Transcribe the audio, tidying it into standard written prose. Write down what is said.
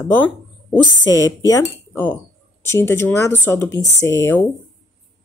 Bom? O sépia, ó, tinta de um lado só do pincel.